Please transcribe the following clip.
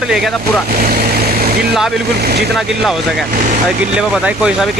ले गया था पूरा गिल्ला, बिल्कुल जितना गिल्ला हो सके। अरे गिल्ले में बताइए कोई सा भी।